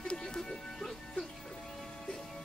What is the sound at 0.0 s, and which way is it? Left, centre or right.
Music, left.